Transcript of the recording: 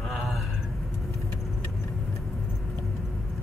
唉。